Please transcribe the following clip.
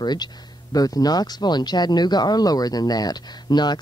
Average. Both Knoxville and Chattanooga are lower than that. Knox.